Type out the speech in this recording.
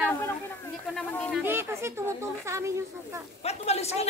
Hindi ko naman ginamit. Hindi, kasi tumutulo sa amin yung suka. Ba't umalis ka na?